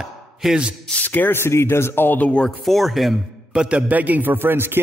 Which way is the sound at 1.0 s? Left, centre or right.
Left.